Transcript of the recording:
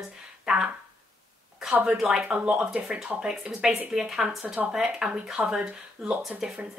That covered like a lot of different topics. It was basically a cancer topic and we covered lots of different